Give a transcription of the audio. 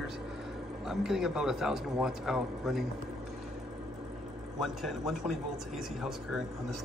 I'm getting about 1,000 watts out running 110, 120 volts AC house current on this